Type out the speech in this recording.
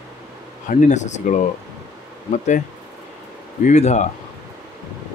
ಹಣ್ಣಿನ ಸಸಿಗಳು ಮತ್ತು ವಿವಿಧ.